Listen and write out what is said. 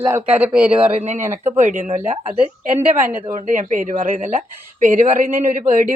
ആൾക്കാരുടെ പേര് പറയുന്നതിന് എനിക്ക് പേടിയൊന്നുമില്ല. അത് എന്റെ മാന്യത കൊണ്ട് ഞാൻ പേര് പറയുന്നില്ല. പേര് പറയുന്നതിന് ഒരു പേടി.